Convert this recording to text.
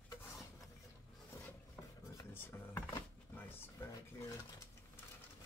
Put this nice bag here.